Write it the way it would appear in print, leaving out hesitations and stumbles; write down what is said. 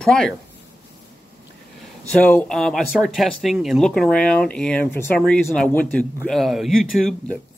prior. So I started testing and looking around, and for some reason I went to YouTube. The